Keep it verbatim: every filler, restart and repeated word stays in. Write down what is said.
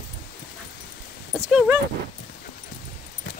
Let's go run.